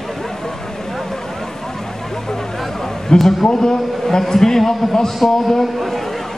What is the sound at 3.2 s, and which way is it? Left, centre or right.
Speech, centre.